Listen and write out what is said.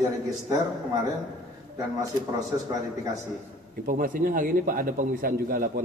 Register kemarin dan masih proses klarifikasi. Informasinya hari ini Pak ada pemeriksaan juga laporan.